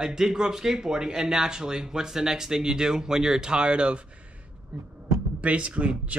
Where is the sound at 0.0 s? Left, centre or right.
Centre.